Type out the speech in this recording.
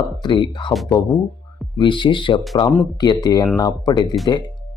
ರಾತ್ರಿ ಹಬ್ಬವು ವಿಶೇಷ ಪ್ರಾಮುಖ್ಯತೆಯನ್ನು ಪಡೆದಿದೆ.